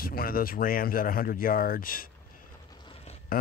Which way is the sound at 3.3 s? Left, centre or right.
Left.